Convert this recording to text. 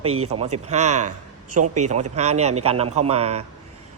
ปี 2015 ช่วงปี 2015 เนี่ยมีการนำเข้ามา